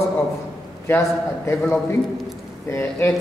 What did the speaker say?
Of just developing the.